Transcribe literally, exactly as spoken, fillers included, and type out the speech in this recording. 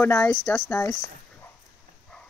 Nice, just nice.